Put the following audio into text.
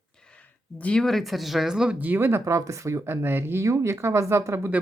Діви, рыцарь жезлов, діви, направте свою енергію, яка вас завтра буде.